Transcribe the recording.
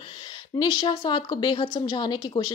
निशा साद को बेहद समझाने की कोशिश।